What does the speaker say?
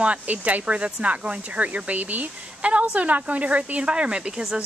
Want a diaper that's not going to hurt your baby and also not going to hurt the environment, because those